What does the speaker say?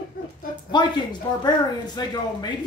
Vikings, barbarians, they go, maybe.